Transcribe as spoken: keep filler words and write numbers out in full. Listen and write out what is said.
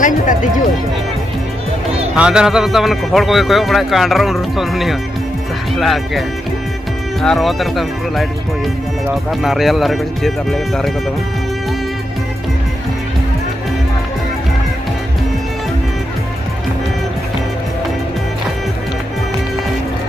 हाँ तो तो तमन होड़ को कोयो बड़ा का अंडर उंडर तो नहीं साला के और ओतर तम पूरा लाइट को ये लगाव का नारियल दारे को चेत दारे दारे को तमन।